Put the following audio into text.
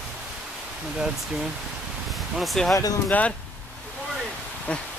My dad's doing. Want to say hi to them, Dad? Good morning.